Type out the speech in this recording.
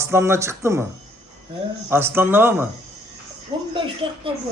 Aslanla çıktı mı? He. Aslanla var mı? 15 dakika.